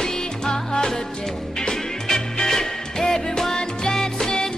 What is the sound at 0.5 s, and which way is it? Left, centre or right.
Music, centre.